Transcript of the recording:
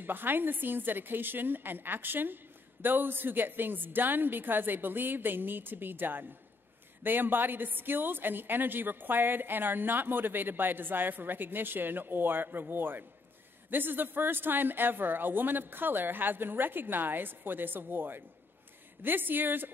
Behind-the-scenes dedication and action, those who get things done because they believe they need to be done. They embody the skills and the energy required and are not motivated by a desire for recognition or reward. This is the first time ever a woman of color has been recognized for this award. This year's